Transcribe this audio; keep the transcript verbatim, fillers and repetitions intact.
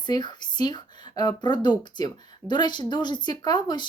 Цих всіх продуктів. До речі, дуже цікаво,